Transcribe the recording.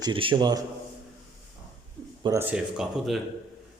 Girişi var. Bura seyf qapıdır.